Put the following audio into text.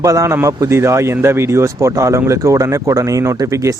அப்போ தான் நம்ம புதிதாக எந்த வீடியோஸ் போட்டாலும் உங்களுக்கு உடனுக்குடனே நோட்டிஃபிகேஷன்.